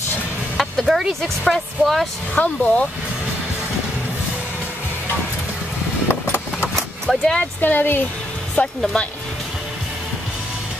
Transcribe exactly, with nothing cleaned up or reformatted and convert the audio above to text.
At the Gertie's Express Wash, Humble. My dad's gonna be selecting the money.